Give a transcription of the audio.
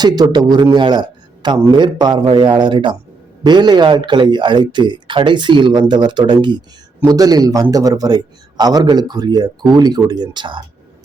தோட்ட உரிமையாளர் தம் மேற்பார்வையாளரிடம், வேலையாட்களை அழைத்து கடைசியில் வந்தவர் தொடங்கி முதலில் வந்தவர் வரை அவர்களுக்குரிய கூலி கொடு என்றார்.